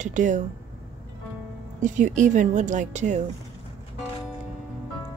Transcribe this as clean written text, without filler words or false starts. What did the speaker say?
To do, if you even would like to.